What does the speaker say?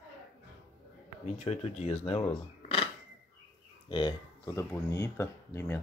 28 dias, né, Lola? É, toda bonita, alimentada.